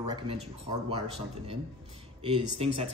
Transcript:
Recommend you hardwire something in is things that